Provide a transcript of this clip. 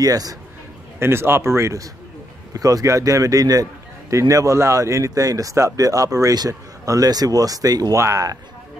UPS and its operators. Because goddamn it, they never allowed anything to stop their operation unless it was statewide.